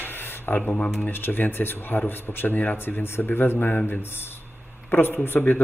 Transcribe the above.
Albo mam jeszcze więcej sucharów z poprzedniej racji, więc sobie wezmę, więc po prostu sobie.